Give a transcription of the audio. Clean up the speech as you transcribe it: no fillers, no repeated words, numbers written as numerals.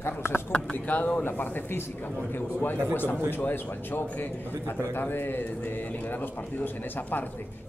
Carlos, es complicado la parte física, porque Uruguay le cuesta mucho a eso, al choque, a tratar de liberar los partidos en esa parte.